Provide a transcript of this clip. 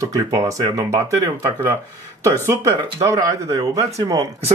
Klipova sa jednom baterijom, tako da to je super. Dobro, ajde da je ubacimo.